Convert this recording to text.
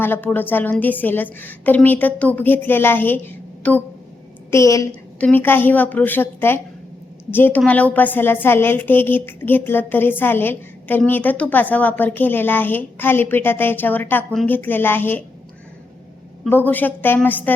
तुम्हाला पुढं चालून दिसेलच. तर मी इथं तूप घेतलेलं आहे. तूप, तेल तुम्ही काही वापरू शकताय. जे तुम्हाला उपासाला चालेल ते घेतलं तरी चालेल. तर मी इथं तुपाचा वापर केलेला आहे. थालीपीठ आता याच्यावर टाकून घेतलेलं आहे. बघू शकताय मस्त.